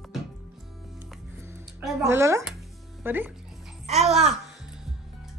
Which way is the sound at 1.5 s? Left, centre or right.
Centre.